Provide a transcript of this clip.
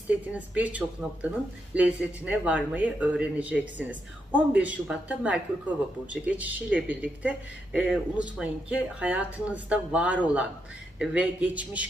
İstediğiniz birçok noktanın lezzetine varmayı öğreneceksiniz. 11 Şubat'ta Merkür Kova Burcu geçişiyle birlikte unutmayın ki hayatınızda var olan ve geçmiş